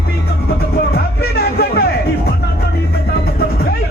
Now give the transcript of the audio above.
Happy dance అంటే.